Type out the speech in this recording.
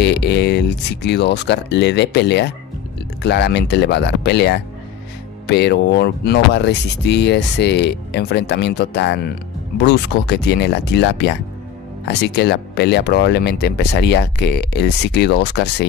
El cíclido Oscar le dé pelea, claramente le va a dar pelea, pero no va a resistir ese enfrentamiento tan brusco que tiene la tilapia. Así que la pelea probablemente empezaría que el cíclido Oscar se